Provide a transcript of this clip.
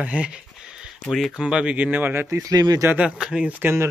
है और ये खंबा भी गिरने वाला है, तो इसलिए मैं ज़्यादा इसके अंदर।